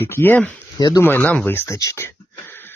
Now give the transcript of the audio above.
Є, я думаю, нам вистачить.